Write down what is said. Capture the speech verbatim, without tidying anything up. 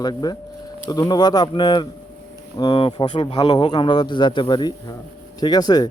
লাগবে। তো ধন্যবাদ আপনার, আহ, ফসল ভালো হোক, আমরা যাতে যেতে পারি। হ্যাঁ। ঠিক আছে।